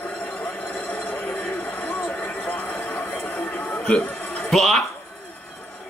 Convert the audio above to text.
Good. Block.